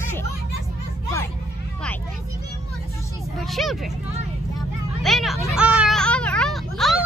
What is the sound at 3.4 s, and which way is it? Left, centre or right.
Vehicle, centre.